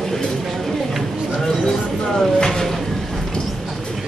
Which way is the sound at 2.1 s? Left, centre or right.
Centre.